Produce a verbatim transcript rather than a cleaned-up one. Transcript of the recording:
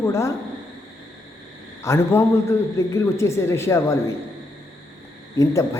కూడా అణుబాంబులతో దగ్గరికి వచ్చేసే రష్యా వాళ్ళవి. ఇంత.